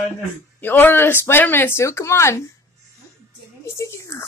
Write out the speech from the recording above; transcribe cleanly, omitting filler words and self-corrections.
You ordered a Spider-Man suit? Come on. You think you can